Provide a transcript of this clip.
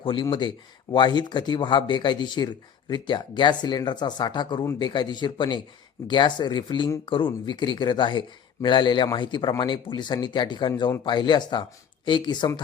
खोलीमध्ये वाहिद खतीब हा बेकायदेशीररित्या गॅस सिलेंडरचा साठा करून बेकायदेशीरपणे गॅस रिफिलिंग करून विक्री करत आहे. मिळालेल्या माहितीप्रमाणे पोलिसांनी त्या ठिकाणी जाऊन पाहिले असता एक इसम.